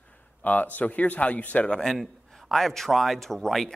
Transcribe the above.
So here's how you set it up. And I have tried to write